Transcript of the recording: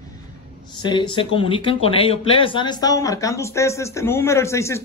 Se comuniquen con ellos. Plebes, han estado marcando ustedes este número, el 664.